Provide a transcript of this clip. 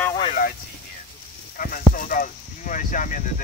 未来几年，他们受到因为下面的这。